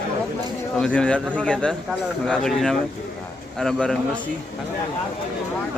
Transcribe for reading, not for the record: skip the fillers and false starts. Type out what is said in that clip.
અમે ધીમે જતા થઈ ગયા હતા. હવે આગળ જઈને અમે આરામ બારામ કરશી.